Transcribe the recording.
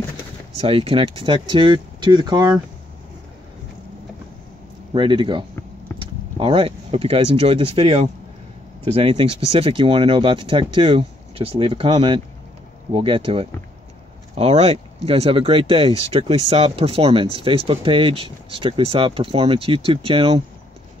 That's how you connect the Tech 2 to the car. Ready to go. All right, hope you guys enjoyed this video. If there's anything specific you want to know about the Tech 2, just leave a comment. We'll get to it. All right, you guys have a great day. Strictly Saab Performance Facebook page, Strictly Saab Performance YouTube channel.